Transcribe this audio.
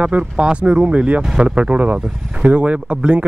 यहाँ पे पास में रूम ले लिया, पहले पेट्रोल डलाते हैं। ये देखो भाई अब ब्लिंक।